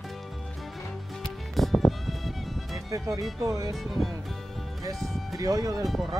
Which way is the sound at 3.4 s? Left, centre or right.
Right.